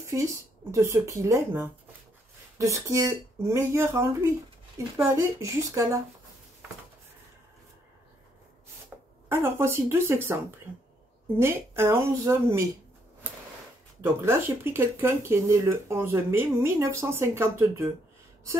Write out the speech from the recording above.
De ce qu'il aime, de ce qui est meilleur en lui. Il peut aller jusqu'à là. Alors, voici deux exemples. Né un 11 mai. Donc là, j'ai pris quelqu'un qui est né le 11 mai 1952.